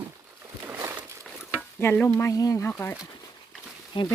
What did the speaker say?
ยันลมมาแห้งเฮาก็ แห้ง